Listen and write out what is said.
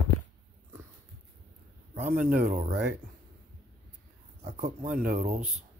Ramen noodle, right? I cook my noodles.